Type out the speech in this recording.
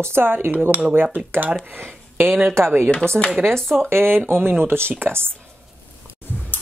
Y luego me lo voy a aplicar en el cabello. Entonces regreso en un minuto, chicas.